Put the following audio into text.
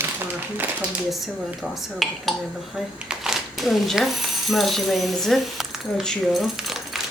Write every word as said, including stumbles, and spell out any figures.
Rabbi yessir ve la tuassir, Rabbi temmim bil hayr. Önce mercimeğimizi ölçüyorum.